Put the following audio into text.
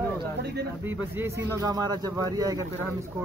अभी बस ये सीन होगा हमारा, जब बारी आएगा फिर हम इसको।